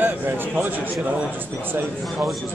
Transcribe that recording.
Various colleges, you know, they've just been saved the colleges.